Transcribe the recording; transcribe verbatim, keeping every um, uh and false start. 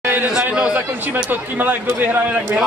Jeden na jednoho, zakončíme to tímhle, kdo vyhraje, tak vyhraje.